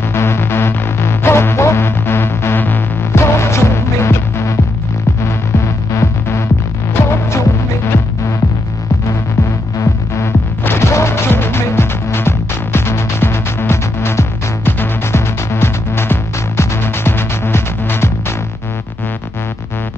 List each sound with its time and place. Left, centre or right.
0.1 s music: left
9.8 s music: left